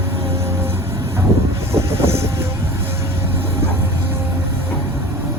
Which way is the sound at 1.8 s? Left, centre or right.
Right.